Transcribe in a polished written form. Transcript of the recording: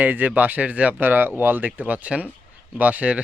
এই যে বাঁশের যে আপনারা ওয়াল দেখতে পাচ্ছেন, বাঁশের।